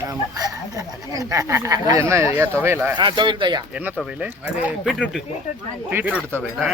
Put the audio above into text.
ஆமாம். இது என்ன ஐயா, துவையலா? ஆ, துவையல் ஐயா. என்ன துவையல்? அது பீட்ரூட்டு. பீட்ரூட் துவையலா?